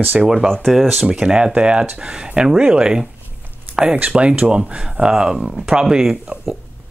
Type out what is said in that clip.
Say, what about this? And we can add that. And really, I explained to them probably.